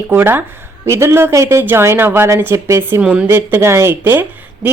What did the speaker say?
కూడా విధుల్లోకి అయితే జాయిన్ అవ్వాలని చెప్పేసి ముందెత్తుగా అయితే.